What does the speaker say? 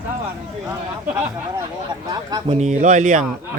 มื้อนี้ลอยเลี้ยง